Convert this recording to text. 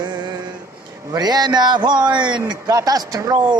Время войн, катастроф.